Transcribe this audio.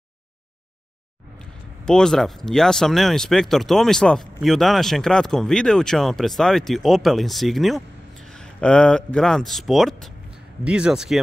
Pozdrav, ja sam Neoinspektor Tomislav i u današnjem kratkom videu ću vam predstaviti Opel Insigniu Grand Sport. Dizelski je